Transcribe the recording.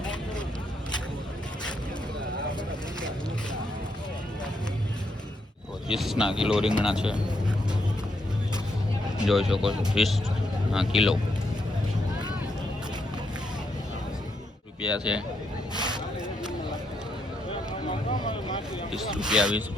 30ના kilo રીંગણા છે, જોઈ શકો છો, 30ના કિલો રૂપિયા છે. 30 રૂપિયા, 20.